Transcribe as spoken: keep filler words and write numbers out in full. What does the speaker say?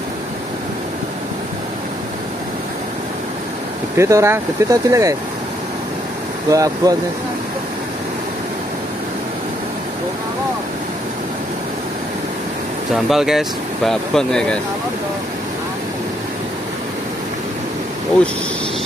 Gede to ora? Gede to cilik kae? Babon. Jambal guys, babon ya guys. Ush.